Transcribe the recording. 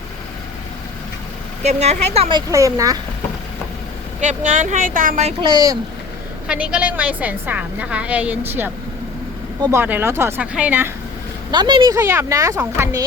เก็บงานให้ตามใบเคลมนะ เก็บงานให้ตามใบเคลม คันนี้ก็เลขไมล์130,000นะคะ แอร์เย็นเฉียบ โอ้บอกเดี๋ยวเราถอดซักให้นะน็อตไม่มีขยับนะสองคันนี้